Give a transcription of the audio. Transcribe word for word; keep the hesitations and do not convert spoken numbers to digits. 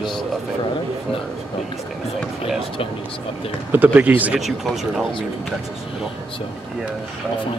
A favorite for Big East and the Saints. I use Tony's up there. But the Big East. It hit you closer at home being from Texas at all? So Yeah. Um,